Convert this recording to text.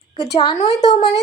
জানোই তো মানে।